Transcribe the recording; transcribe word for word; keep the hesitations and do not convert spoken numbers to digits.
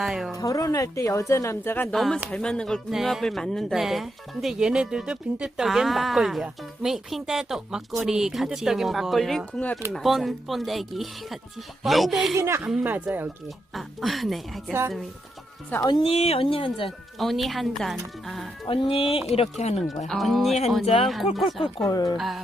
결혼할 때 여자 남자가 너무 아. 잘 맞는 걸 궁합을 맞는다 네. 그래. 근데 얘네들도 빈대떡엔 아. 막걸리야. 미- 빈대떡 막걸리 같이 빈대떡엔 먹어요. 막걸리 궁합이 맞아. 번 번데기 같이. 번데기는 안 맞아 여기. 아, 네, 알겠습니다. 자, 언니 언니 한 잔. 언니 한 잔. 아, 언니 이렇게 하는 거야. 어, 언니 한 잔. 언니 한 콜콜콜콜. 아.